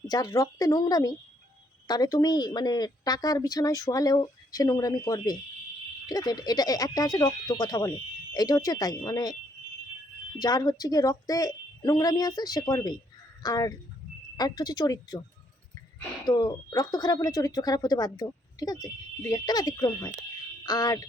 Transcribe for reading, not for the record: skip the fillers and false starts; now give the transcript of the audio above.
যার রক্তে নোংরামি, তারে তুমি মানে টাকার বিছানায় শোয়ালেও সে নোংরামি করবে, ঠিক আছে? এটা একটা আছে রক্ত কথা বলে, এটা হচ্ছে তাই, মানে যার হচ্ছে গিয়ে রক্তে নোংরামি আছে সে করবেই। আর আরেকটা হচ্ছে চরিত্র। তো রক্ত খারাপ হলে চরিত্র খারাপ হতে বাধ্য, ঠিক আছে? দুই একটা ব্যতিক্রম হয়। আর।